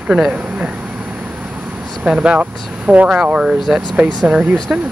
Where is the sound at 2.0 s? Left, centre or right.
Right.